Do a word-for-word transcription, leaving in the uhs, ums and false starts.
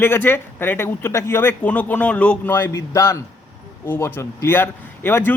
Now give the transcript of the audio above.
গেছে? তাহলে এটা উত্তরটা কি হবে? কোনো কোনো লোক নয় বিদ্বান, ও বচন। ক্লিয়ার? এবার যেহেতু